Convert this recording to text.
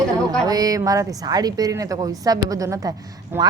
હવે મારાથી સાડી પહેરીને તો કોઈ હિસાબે બધો ન થાય. હું.